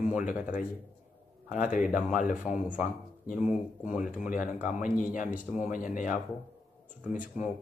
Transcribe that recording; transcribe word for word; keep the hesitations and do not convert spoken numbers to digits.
Moolu le ka tara je. Hani a tara i danmalu le faŋo mu faŋ. Ñiŋ mu kumolu le ti minnu ye a loŋ ko a maŋ ñiiñaa, misilimo maŋ ñaŋ na ye a fo, surtout misilimo.